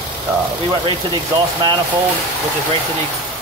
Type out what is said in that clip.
We went right to the exhaust manifold, which is right to the